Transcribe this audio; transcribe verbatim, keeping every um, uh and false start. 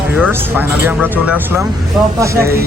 Viewers, finally আমরা চলে আসলাম সেই।